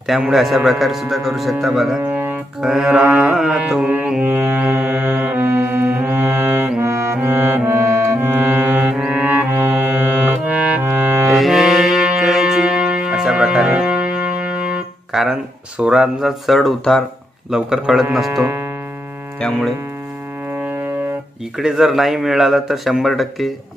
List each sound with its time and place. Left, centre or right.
0.0 s speech: centre
2.0 s music: right
2.6 s speech: centre
3.8 s music: centre
6.8 s music: right
7.2 s music: right
9.0 s music: centre
10.8 s music: right
11.3 s music: centre
15.1 s speech: centre
17.5 s speech: centre
21.5 s speech: centre